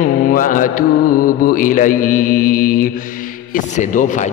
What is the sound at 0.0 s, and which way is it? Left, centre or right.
Mantra, left.